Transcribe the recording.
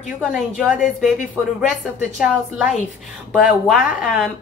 You're gonna enjoy this baby for the rest of the child's life. But why I'm